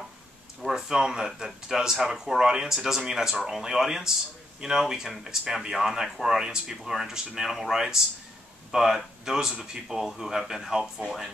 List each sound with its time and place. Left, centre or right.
0.7 s speech: centre
11.1 s speech: centre